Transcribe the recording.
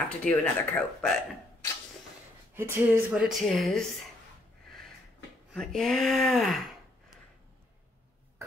Have to do another coat, but it is what it is. But yeah.